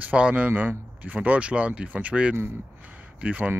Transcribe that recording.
Fahne, ne? Die von Deutschland, die von Schweden, die von